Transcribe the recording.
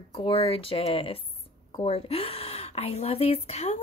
Gorgeous. Gorgeous. I love these colors.